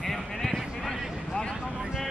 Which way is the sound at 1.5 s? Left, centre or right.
Centre.